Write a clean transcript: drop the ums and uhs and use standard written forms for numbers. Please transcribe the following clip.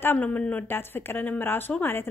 በጣም ነው የምንወዳት ፍቅርንም ራሱ ማለት ነው።